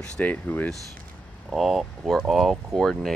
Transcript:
State who are all coordinated.